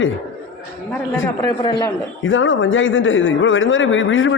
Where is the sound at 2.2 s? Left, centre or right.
Left.